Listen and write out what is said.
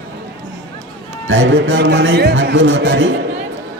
Tiebreaker মানেই ভাগ্য lottery.